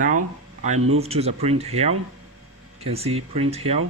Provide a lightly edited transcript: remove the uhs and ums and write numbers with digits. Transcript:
Now I move to the print here. You can see print here.